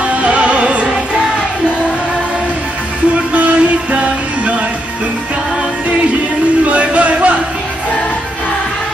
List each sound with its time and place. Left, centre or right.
0.0 s music: right
3.3 s music: right
6.6 s music: right